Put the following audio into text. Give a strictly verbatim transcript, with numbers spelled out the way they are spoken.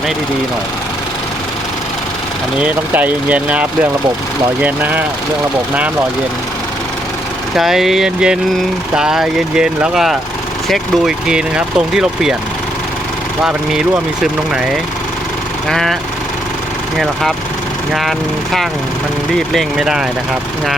ให้ดีๆหน่อย อันนี้ต้องใจเย็นๆนะครับ เรื่องระบบหล่อเย็นนะฮะ เรื่องระบบน้ำหล่อเย็น ใจเย็นๆใจเย็นๆ แล้วก็เช็คดูอีกทีนะครับ ตรงที่เราเปลี่ยน ว่ามันมีรั่วมีซึมตรงไหน นะฮะ เนี่ยแหละครับ งานช่างมันรีบเร่งไม่ได้นะครับงาน